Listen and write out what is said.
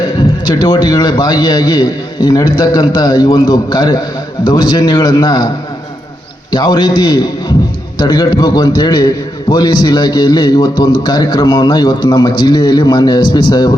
ಚಟುವಟಿಕೆಗಳ ಭಾಗಿಯಾಗಿ ಈ ನಡೀತಕ್ಕಂಥ ಈ ಒಂದು ಕಾರ್ಯ ದೌರ್ಜನ್ಯಗಳನ್ನು ಯಾವ ರೀತಿ ತಡೆಗಟ್ಟಬೇಕು ಅಂತೇಳಿ ಪೊಲೀಸ್ ಇಲಾಖೆಯಲ್ಲಿ ಇವತ್ತೊಂದು ಕಾರ್ಯಕ್ರಮವನ್ನು ಇವತ್ತು ನಮ್ಮ ಜಿಲ್ಲೆಯಲ್ಲಿ ಮಾನ್ಯ SP ಸಾಹೇಬರು.